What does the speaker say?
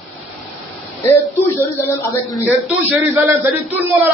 Et tout Jérusalem avec lui. Et tout Jérusalem, c'est-à-dire tout le monde à la